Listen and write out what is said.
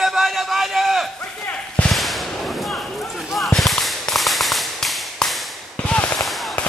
Beine, Beine!